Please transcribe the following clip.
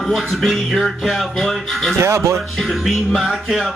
Want to be your cowboy, and Cowboy. I want you to be my cowboy.